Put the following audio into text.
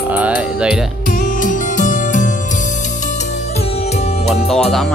Đấy, dây đấy. Nguồn to dã.